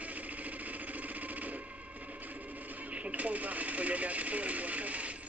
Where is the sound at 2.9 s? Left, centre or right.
Right.